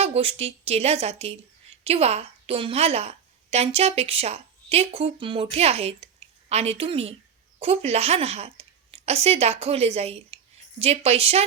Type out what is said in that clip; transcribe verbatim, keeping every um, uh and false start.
गोष्टी केल्या जातील किंवा तुम्हाला त्यांच्यापेक्षा ते खूप मोठे आहेत आणि तुम्ही खूप लहान आहात असे दाखवले जाईल. जे पैशा.